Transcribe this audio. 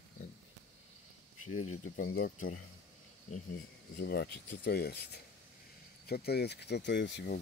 Przyjedzie tu pan doktor, niech mi zobaczy, co to jest. Co to jest, kto to jest i w ogóle.